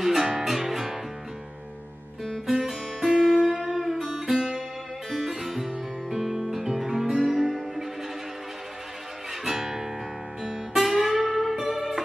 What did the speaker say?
(no speech)